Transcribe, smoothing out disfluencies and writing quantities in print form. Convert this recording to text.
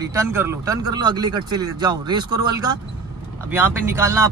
Turn कर लो, turn कर लो, अगले कट से ले जाओ, रेस करो हल्का। अब यहाँ पे निकालना।